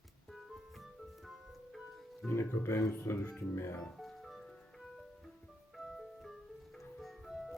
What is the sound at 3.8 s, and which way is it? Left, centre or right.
Music, centre.